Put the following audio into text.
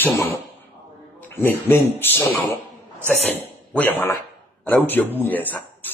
Ma no. Mentwe ma no sɛ sɛn woyɛ hwana anaa wotua buu mmiɛnsa.